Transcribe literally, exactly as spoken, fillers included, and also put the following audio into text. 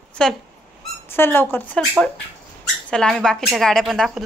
चल चल लवकर चल पळ. चला, आम्ही बाकीच्या गाड्या पण दाखवतो.